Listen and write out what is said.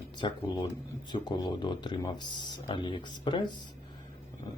Цю колоду отримав з AliExpress.